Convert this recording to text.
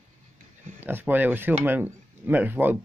That's why they were so much